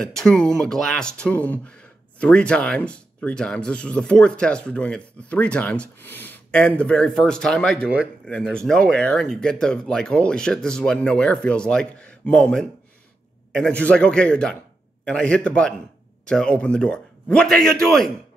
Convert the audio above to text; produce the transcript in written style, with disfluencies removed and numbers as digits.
A tomb, a glass tomb, three times, three times. This was the fourth test. We're doing it three times. And the very first time I do it, and there's no air, and you get the, like, holy shit, this is what no air feels like moment. And then she was like, okay, you're done. And I hit the button to open the door. What are you doing?